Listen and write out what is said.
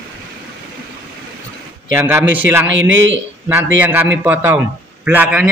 Yang kami silang ini nanti yang kami potong. Belakangnya.